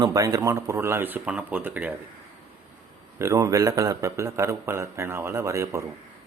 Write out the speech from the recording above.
இன்னும் பயங்கரமான பொருள்லாம் வச்சு பண்ண போகிறது கிடையாது. வெறும் வெள்ளை கலர் பேப்பரில் கருப்பு கலர் பேனாவால் வரைய போகிறோம்.